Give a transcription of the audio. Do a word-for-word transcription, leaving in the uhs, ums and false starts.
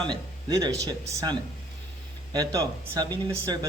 Leadership Summit. Eto, sabi ni Mister